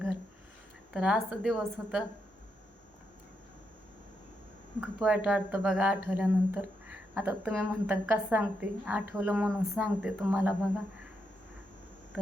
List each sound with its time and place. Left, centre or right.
0.9 s speech: centre
4.8 s a woman's voice: centre